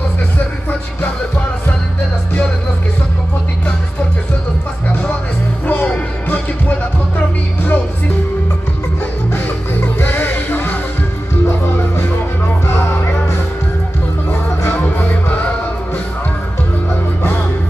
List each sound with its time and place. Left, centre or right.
4.8 s music: left
9.3 s music: left
12.6 s music: left
14.8 s music: left